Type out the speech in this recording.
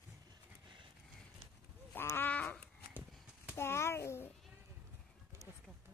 Daddy.